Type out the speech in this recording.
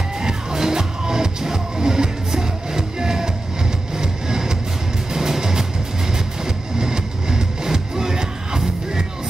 Long cold winter, yeah. But I feel